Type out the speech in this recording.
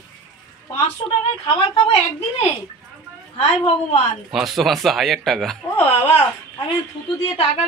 500 টাকায় খাবার খাবো একদিনে? হায় ভগবান। 500 500 হাজার টাকা। ও বাবা, আমি থুতু দিয়ে টাকা।